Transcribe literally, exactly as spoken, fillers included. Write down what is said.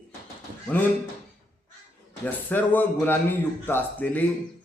म्हणून या सर्व गुणांनी युक्त असलेले.